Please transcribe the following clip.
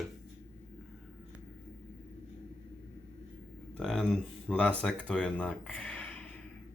Ten lasek to jednak.